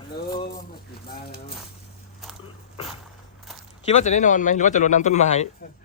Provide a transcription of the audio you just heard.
ฮัลโหลมาติดบ้านแล้ว คิดว่าจะได้นอนไหมหรือว่าจะรดน้ำต้นไม้